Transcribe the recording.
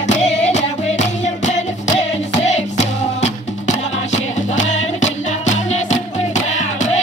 Tilawin yewten ften seksu, lɣaci heddren fell-aɣ, qqaren-as wwin-d.